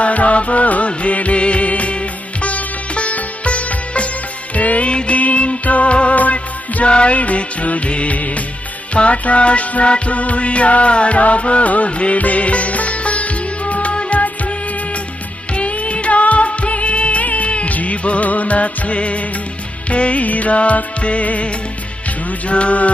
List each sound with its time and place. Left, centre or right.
0.0 s music: left
15.5 s music: left